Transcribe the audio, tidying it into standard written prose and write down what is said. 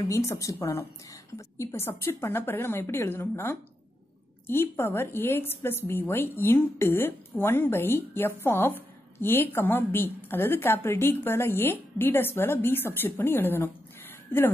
பின்னு substitute பண்ணணும். இப்போ substitute பண்ண பிறகு நம்ம எப்படி எழுதணும்னா, e power ax plus by into 1 by f of a comma b, அதாவது கேபிட்டல் டிக்கு பதிலாக ஏ, டி டேஷ் பதிலாக பி சப்ஸ்டியூட் பண்ணி எழுதணும். இதில்.